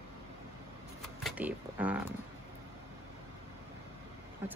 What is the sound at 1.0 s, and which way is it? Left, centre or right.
Speech, centre.